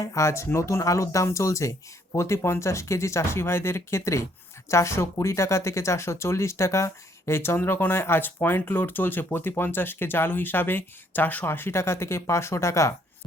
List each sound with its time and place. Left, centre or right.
0.0 s speech: left